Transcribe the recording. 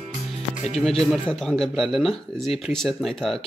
ሕጂ መጀመርታ እንታይ ክንገብር ኣለና? እዚ ፕሪሰት ናይታ።